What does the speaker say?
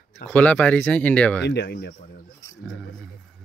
खोला पारी चाहिँ इन्डिया भयो। इन्डिया पऱ्यो हजुर।